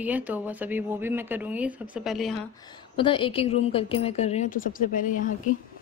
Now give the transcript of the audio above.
है, तो बस अभी वो भी मैं करूँगी। सबसे पहले यहाँ मतलब एक एक रूम करके मैं कर रही हूँ। तो सबसे पहले यहाँ की।